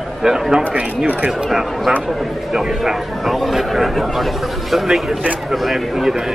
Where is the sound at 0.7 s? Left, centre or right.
Right.